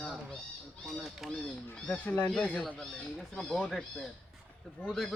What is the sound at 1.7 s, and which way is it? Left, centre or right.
Speech, centre.